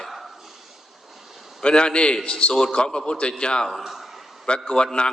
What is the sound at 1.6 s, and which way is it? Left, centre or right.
A man's voice, left.